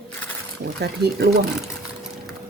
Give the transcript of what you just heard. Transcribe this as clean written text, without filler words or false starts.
หัวกะทิร่วง